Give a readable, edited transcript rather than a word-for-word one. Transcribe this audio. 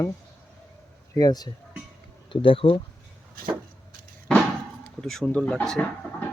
ঠিক আছে। তো দেখো কত সুন্দর লাগছে।